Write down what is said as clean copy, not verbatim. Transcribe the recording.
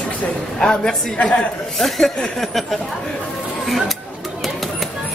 Ah, merci.